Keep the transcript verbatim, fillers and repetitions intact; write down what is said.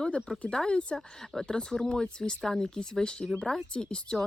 Люди прокидаються, трансформують свій стан в якісь вищі вібрації, і з цього.